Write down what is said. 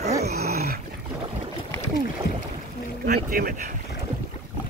God damn it.